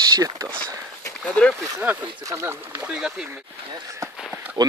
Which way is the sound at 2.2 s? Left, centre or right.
Right.